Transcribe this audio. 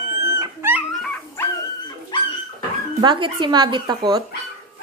Bakit si Mabi takot?